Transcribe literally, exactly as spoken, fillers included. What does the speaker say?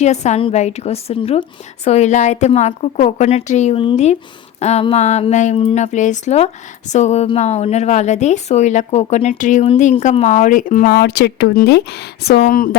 Sun బయటకు వస్తుండ్రు. So ఇలా అయితే మాకు కోకోనట్ ట్రీ ఉంది మా మేము ఉన్న ప్లేస్లో. సో మా ఓనర్ వాళ్ళది. సో ఇలా కోకోనట్ ట్రీ ఉంది, ఇంకా మామిడి మామిడి చెట్టు ఉంది. సో.